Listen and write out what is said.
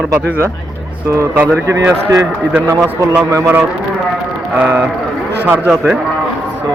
ভাতিজা, তো তাদেরকে নিয়ে আজকে ঈদের নামাজ পড়লাম এমারাত শারজাতে। তো।